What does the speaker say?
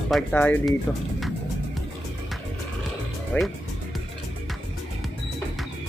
Park tayo dito. Okay.